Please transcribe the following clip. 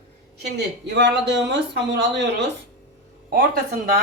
Şimdi yuvarladığımız hamuru alıyoruz. Ortasından.